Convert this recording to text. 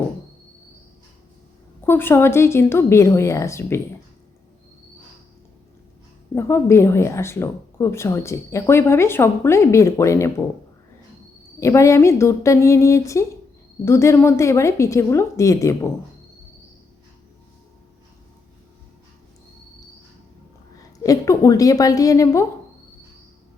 খুব সহজেই কিন্তু বের হয়ে আসবে। দেখো বের হয়ে আসলো খুব সহজে। একইভাবে সবগুলোই বের করে নেব। এবারে আমি দুধটা নিয়ে নিয়েছি, দুধের মধ্যে এবারে পিঠেগুলো দিয়ে দেব। একটু উল্টিয়ে পাল্টিয়ে নেব।